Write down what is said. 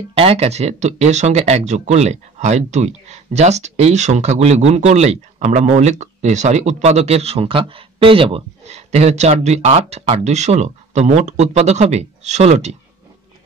1 আছে, তো এর সঙ্গে 1 যোগ করলে হয় 2। জাস্ট এই সংখ্যাগুলি গুণ করলেই আমরা উৎপাদকের সংখ্যা পেয়ে যাব। এখানে 4 2 8, 8 2 16, তো মোট উৎপাদক হবে 16টি।